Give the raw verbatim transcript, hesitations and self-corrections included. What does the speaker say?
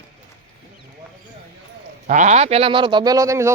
હા હા, પેલા મારો તબેલો તમે જો.